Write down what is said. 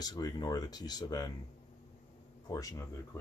Basically ignore the T sub n portion of the equation.